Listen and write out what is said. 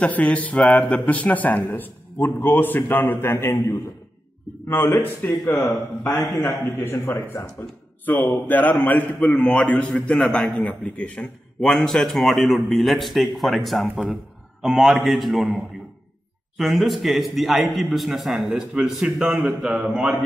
The phase where the business analyst would go sit down with an end user. Now let's take a banking application for example. So there are multiple modules within a banking application. One such module would be, let's take for example, a mortgage loan module. So in this case, the IT business analyst will sit down with the mortgage